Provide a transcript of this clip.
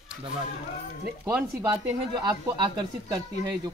दबा के। नहीं, कौन सी बातें हैं जो आपको आकर्षित करती है, जो?